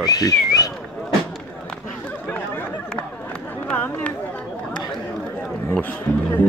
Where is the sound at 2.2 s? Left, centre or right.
Left.